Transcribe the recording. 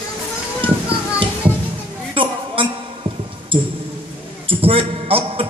We don't want to pray out.